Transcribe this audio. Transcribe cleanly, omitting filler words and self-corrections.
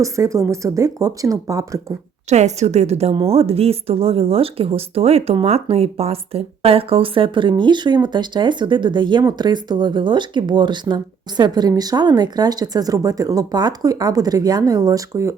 Посиплемо сюди копчену паприку. Ще сюди додамо 2 столові ложки густої томатної пасти. Легко все перемішуємо та ще сюди додаємо 3 столові ложки борошна. Все перемішали, найкраще це зробити лопаткою або дерев'яною ложкою.